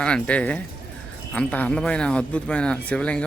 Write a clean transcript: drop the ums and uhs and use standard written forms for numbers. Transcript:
అంటే అంత అందమైన అద్భుతమైన శివలింగం.